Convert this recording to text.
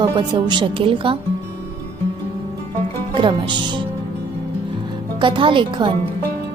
पचवू शकेल का? क्रमश. कथालेखन.